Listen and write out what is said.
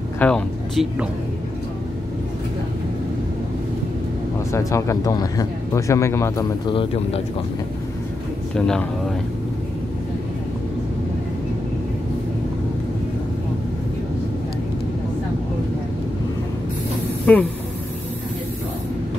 开往基隆。哇塞，超感动的！我小妹干嘛咱们多多就我们到这光片，就这样而已。